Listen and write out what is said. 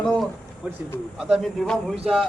आता मी निर्माण भूमीच्या.